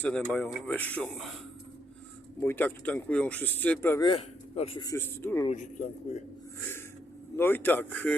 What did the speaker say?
Cenę mają wyższą, bo i tak tu tankują wszyscy prawie, znaczy wszyscy, dużo ludzi tu tankuje. No i tak.